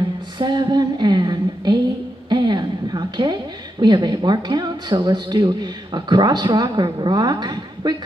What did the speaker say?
7 and 8 and, okay? We have 8 more counts, so let's do a cross rock or rock.